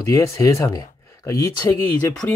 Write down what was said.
어디에? 세상에. 그러니까 이 책이 이제